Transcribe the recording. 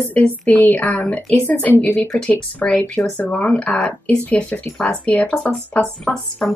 This is the Essence and UV Protect Spray Pur Savon SPF 50 plus PA plus plus plus plus from